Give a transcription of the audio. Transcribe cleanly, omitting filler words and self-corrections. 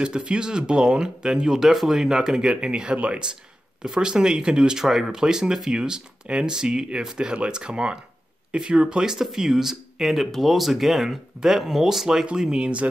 If the fuse is blown, then you're definitely not going to get any headlights. The first thing that you can do is try replacing the fuse and see if the headlights come on. If you replace the fuse and it blows again, that most likely means that